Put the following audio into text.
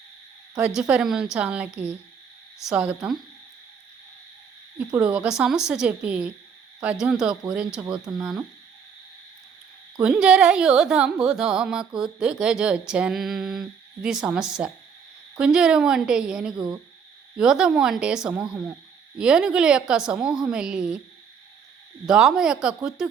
పద్యపరిమళం ఛానల్కి స్వాగతం. ఇప్పుడు ఒక సమస్య చెప్పి పద్యంతో పూరించబోతున్నాను. కుంజర యోధంబు దోమ కుత్తుకజొచ్చన్. ఇది సమస్య. కుంజరము అంటే ఏనుగు, యోధము అంటే సమూహము. ఏనుగుల యొక్క సమూహం వెళ్ళి దోమ యొక్క కుత్తు.